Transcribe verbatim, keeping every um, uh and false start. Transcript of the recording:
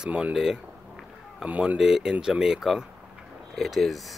Monday, a Monday in Jamaica. It is.